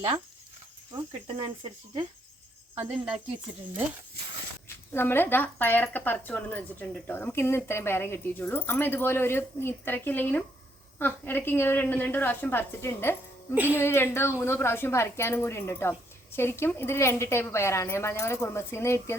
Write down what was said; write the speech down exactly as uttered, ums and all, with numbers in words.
അപ്പോൾ കിട്ടുന്ന അനുസരിച്ചിട്ട് അത് ഉണ്ടാക്കി വെച്ചിട്ടുണ്ട്. നമ്മൾ ഇതാ പയറൊക്കെ പറിച്ചു കൊണ്ടുവന്ന് വെച്ചിട്ടുണ്ട് കേട്ടോ. നമുക്ക് ഇന്ന് ഇത്രയും പയറേ കിട്ടിയിട്ടുള്ളൂ. അമ്മ ഇതുപോലെ ഒരു ഇത്രയ്ക്കില്ലെങ്കിലും ആ ഇടയ്ക്ക് ഇങ്ങനെ ഒരു രണ്ടും രണ്ട് പ്രാവശ്യം പറിച്ചിട്ടുണ്ട്. നമുക്കിനി ഒരു രണ്ടോ മൂന്നോ പ്രാവശ്യം പറിക്കാനും കൂടി ഉണ്ട് കേട്ടോ. ശരിക്കും ഇത് രണ്ട് ടൈപ്പ് പയറാണ്. ഞാൻ പറഞ്ഞ പോലെ കുടുംബശ്രീന്ന് കിട്ടിയത്.